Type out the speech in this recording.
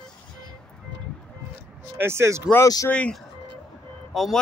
It says grocery on one.